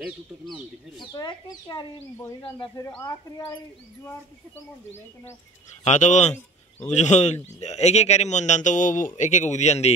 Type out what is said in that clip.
तो एक एक क्यारी बोई जांदा, फिर आखिरी वाली ज्वार की खत्म होंदी नहीं इतने। हाँ, तो वो जो एक एक क्यारी बोंदा तो वो एक एक उगदी जांदी।